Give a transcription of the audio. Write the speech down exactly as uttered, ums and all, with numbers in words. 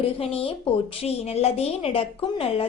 முருகனே போற்றி. நல்லதே நடக்கும், நல்ல.